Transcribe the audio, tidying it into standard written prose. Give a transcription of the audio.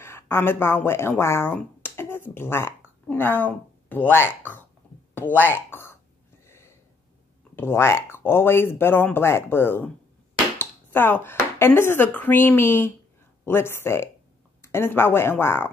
It's by Wet n Wild, and it's black. You know, black, black, black. Always bet on black, boo. So, and this is a creamy lipstick, and it's by Wet n Wild.